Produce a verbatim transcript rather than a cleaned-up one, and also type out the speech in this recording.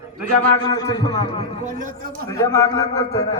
तुझ्या मागणं, तुझ्या मागणं, तुझ्या मागणं बोलतोय ना.